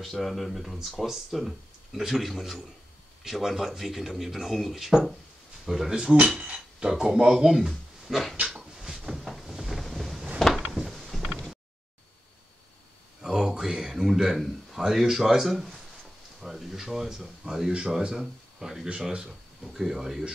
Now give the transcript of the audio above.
Möchte er denn mit uns kosten? Natürlich, mein Sohn. Ich habe einen weiten Weg hinter mir, bin hungrig. Na, dann ist gut. Dann komm mal rum. Na. Okay, nun denn. Heilige Scheiße? Heilige Scheiße. Heilige Scheiße? Heilige Scheiße. Okay, heilige